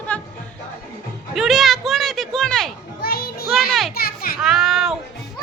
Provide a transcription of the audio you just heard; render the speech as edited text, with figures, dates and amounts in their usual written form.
पिवड्या, कोण आहे ते? कोण आहे? कोण आहे? आव.